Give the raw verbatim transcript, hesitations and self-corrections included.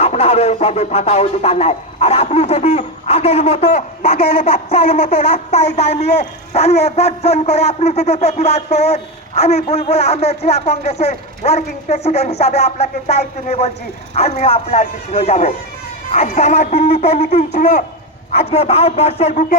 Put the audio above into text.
আপনার ওই পদে থাকা অধিকার নাই। আর আপনি যদি আগের মতো বাঘের বাচ্চার মতো রাস্তায় দাঁড়িয়ে দাঁড়িয়ে গর্জন করে আপনি যদি প্রতিবাদ করেন, আমি বুলবুল আহমেদ জেলা কংগ্রেসের ওয়ার্কিং প্রেসিডেন্ট হিসাবে আপনাকে দায়িত্ব নিয়ে বলছি, আমিও আপনার পিছনে যাব। আজকে আমার দিল্লিতে মিটিং ছিল, আজকে ভারতবর্ষের বুকে।